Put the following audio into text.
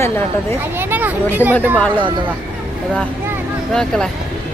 അല്ലാട്ടത് ഇവിടെ മാളിൽ വന്നതാ. അതാ മക്കളെ.